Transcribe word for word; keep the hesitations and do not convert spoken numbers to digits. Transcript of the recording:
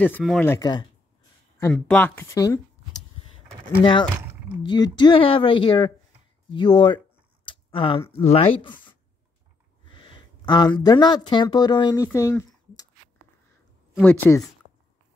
It's more like a unboxing. Now, you do have right here your um, lights. Um, they're not tampered or anything, which is